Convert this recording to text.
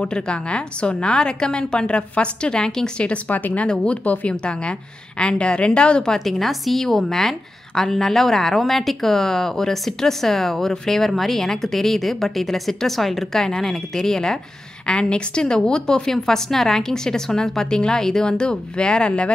போட்டிருக்காங்க. ஸோ நான் ரெக்கமெண்ட் பண்ணுற first ranking status பார்த்தீங்கன்னா இந்த ஊத் பர்ஃப்யூம் தாங்க. அண்ட் ரெண்டாவது பார்த்தீங்கன்னா CEO man. அது நல்லா ஒரு அரோமேட்டிக் ஒரு சிட்ரஸ் ஒரு ஃப்ளேவர் மாதிரி எனக்கு தெரியுது. பட் இதில் சிட்ரஸ் ஆயில் இருக்கா என்னன்னு எனக்கு தெரியலை. அண்ட் நெக்ஸ்ட் இந்த ஊத் பர்ஃப்யூம் ஃபஸ்ட் நான் ரேங்கிங் ஸ்டேட்டஸ் சொன்னது பார்த்தீங்களா, இது வந்து வேறு லெவல்.